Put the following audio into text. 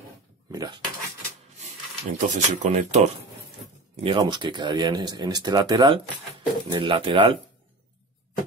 Mirad. Entonces el conector, digamos que quedaría en este lateral, en el lateral.